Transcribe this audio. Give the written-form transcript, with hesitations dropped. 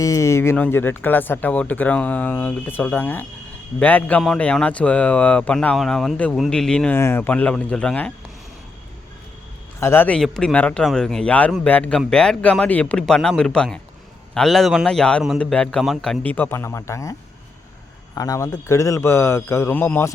வினோஞ்சி red colour சட்டை போட்டுக்கிறவங்ககிட்ட சொல்கிறாங்க, bad comment எவனாச்சும் பண்ணால் அவனை வந்து உண்டி இல்லைன்னு பண்ணல அப்படின்னு சொல்கிறாங்க. அதாவது எப்படி மிரட்டுறாங்க இருங்க. யாரும் பேட் கமெண்ட் எப்படி பண்ணாமல் இருப்பாங்க? நல்லது பண்ணால் யாரும் வந்து பேட் கமெண்ட் கண்டிப்பாக பண்ண மாட்டாங்க. ஆனால் வந்து கெடுதல் ரொம்ப மோசம்.